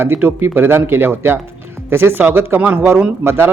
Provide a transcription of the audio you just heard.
गांधी टोपी परिधान केल्या होत्या. तसेच स्वागत कमान उभारून मतदार.